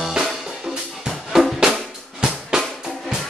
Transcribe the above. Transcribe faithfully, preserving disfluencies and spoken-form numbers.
(no speech)